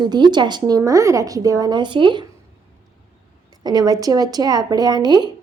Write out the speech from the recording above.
સુધી ચાસણીમાં રાખી દેવાના છે અને વચ્ચે વચ્ચે આપણે આને.